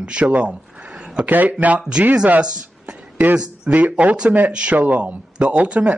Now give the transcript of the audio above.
Shalom. Okay, now Jesus is the ultimate shalom, the ultimate